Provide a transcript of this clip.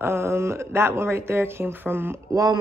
That one right there came from Walmart.